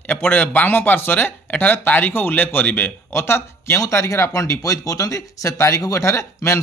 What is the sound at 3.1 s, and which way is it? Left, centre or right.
Speech, left.